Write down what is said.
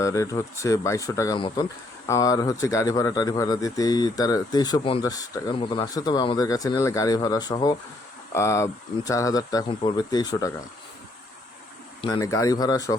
Rate হচ্ছে 2200 টাকার মতন। আর হচ্ছে গাড়ি ভাড়া টাড়ি ভাড়া দিতেই তার 2350 টাকার মতন আসে। তবে আমাদের কাছে নিলে গাড়ি ভাড়া সহ 4000 টাকা এখন পড়বে 2300 টাকা, মানে গাড়ি ভাড়া সহ।